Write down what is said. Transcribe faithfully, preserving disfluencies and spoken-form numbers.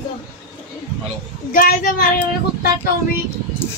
Hello. Guys, हमारे घर में कुत्ता टॉमी।